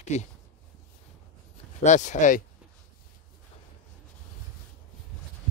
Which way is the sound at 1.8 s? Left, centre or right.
Left.